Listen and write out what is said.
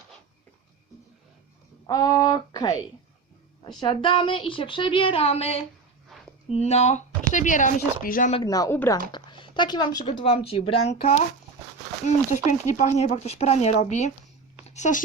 Okej. Siadamy i się przebieramy. No, przebieramy się z piżamek na ubranka. Takie wam przygotowałam ci ubranka. Coś pięknie pachnie, chyba ktoś pranie robi. Strasznie.